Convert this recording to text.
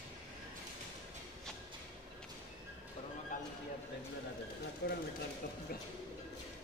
Corona काल में तो यार रेगुलर आ जाता। हाँ, कोरोना काल तो।